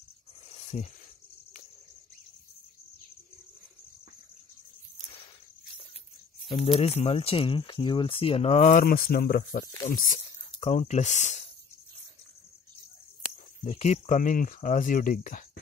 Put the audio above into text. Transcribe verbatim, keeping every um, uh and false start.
See, when there is mulching, you will see enormous number of earthworms, countless. They keep coming as you dig.